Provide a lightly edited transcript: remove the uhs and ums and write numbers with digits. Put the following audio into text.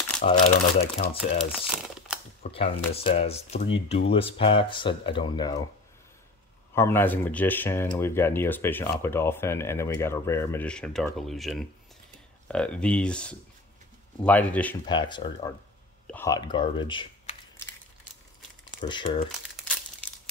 I don't know if that counts as, we're counting this as 3 Duelist packs. I don't know. Harmonizing Magician, we've got Neo-Spacian Aqua Dolphin, and then we got a rare Magician of Dark Illusion. These light edition packs are hot garbage, for sure.